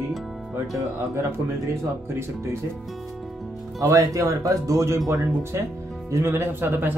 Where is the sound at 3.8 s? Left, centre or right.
Right.